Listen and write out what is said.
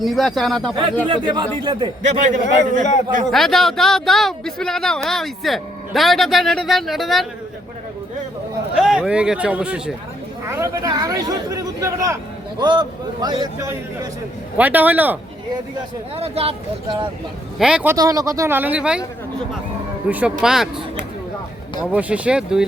নিবা চায় না তা। হ্যাঁ, দাও দাও দাও, বিসমিল্লাহ দাও। হ্যাঁ, হইছে, দাও, এটা দেন, এটা দেন, এটা দেন। হয়ে গেছে অবশেষে। কয়টা হইলো? হ্যাঁ, কত হলো, কত হলো আলমগীর ভাই? 205। অবশেষে 2।